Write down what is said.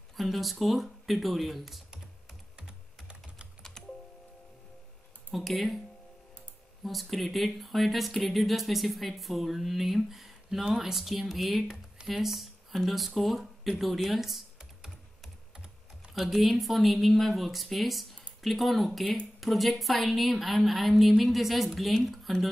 underscore tutorials. Okay, was created. Now it has created the specified folder name. Now STM8S underscore tutorials. Again, for naming my workspace, click on OK. Project file name, and I am naming this as blink